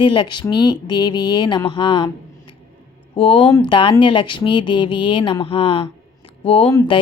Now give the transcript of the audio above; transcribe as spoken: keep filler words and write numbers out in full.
లక్ష్మీ దేవియే నమః. ఓం ధాన్యలక్ష్మీ దేవియే నమః. ఓం.